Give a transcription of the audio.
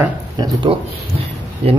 Yang situ. Yang